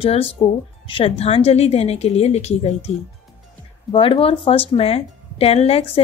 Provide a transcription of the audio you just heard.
को श्रद्धांजलि देने के लिए लिखी गई थी। World war first में 10 लाख से।